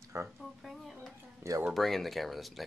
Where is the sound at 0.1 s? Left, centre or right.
Right.